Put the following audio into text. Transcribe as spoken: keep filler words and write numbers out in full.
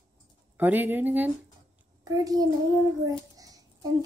What are you doing again? Birdie and a unicorn. And